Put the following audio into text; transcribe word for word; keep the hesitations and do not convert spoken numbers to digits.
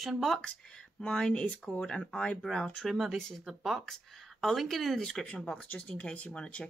Box. Mine is called an eyebrow trimmer. This is the box. I'll link it in the description box just in case you want to check.